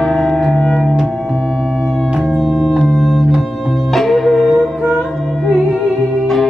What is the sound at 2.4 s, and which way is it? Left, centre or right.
Organ, centre.